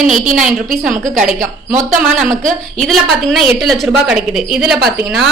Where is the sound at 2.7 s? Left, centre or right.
Centre.